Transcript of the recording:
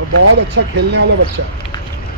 बहुत अच्छा खेलने वाला बच्चा है।